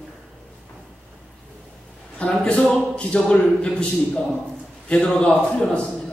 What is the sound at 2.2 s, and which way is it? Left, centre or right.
A man's voice, left.